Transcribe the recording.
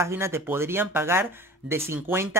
Página te podrían pagar de 50